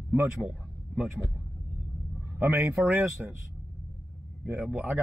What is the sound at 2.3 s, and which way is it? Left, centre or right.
A man's voice, right.